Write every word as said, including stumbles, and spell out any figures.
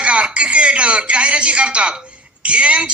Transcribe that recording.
Cricketer जाहिराती करतात. Games.